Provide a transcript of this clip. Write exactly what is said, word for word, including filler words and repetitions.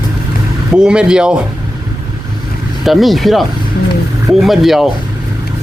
ปูเม็ดเดียวแต่มีพี่น้อง ปูเม็ดเดียว